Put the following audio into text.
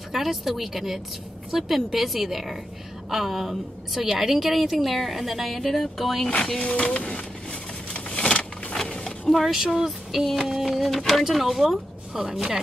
Forgot it's the weekend. It's flipping busy there. So yeah, I didn't get anything there, and then I ended up going to Marshall's and Barnes & Noble. Hold on, you guys.